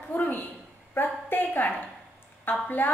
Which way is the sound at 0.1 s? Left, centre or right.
Left.